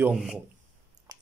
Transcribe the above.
Yongo.